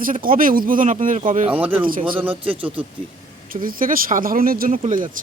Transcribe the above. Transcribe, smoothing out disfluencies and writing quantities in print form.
সাথে কবে উদ্বোধন আপনাদের, কবে করতে চাইছেন? আমাদের উদ্বোধন হচ্ছে চতুর্থী। চতুর্থী থেকে সাধারণের জন্য খুলে যাচ্ছে।